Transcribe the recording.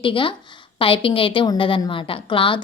నీట్గా పైపింగ్ అయితే ఉండదన్నమాట. క్లాత్.